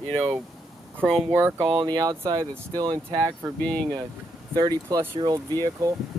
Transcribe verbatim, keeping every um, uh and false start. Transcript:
You know, chrome work all on the outside that's still intact for being a thirty plus year old vehicle.